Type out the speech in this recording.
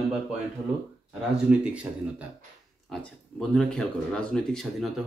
Number point হলো রাজনৈতিক স্বাধীনতা। আচ্ছা বন্ধুরা খেয়াল করো, রাজনৈতিক স্বাধীনতা।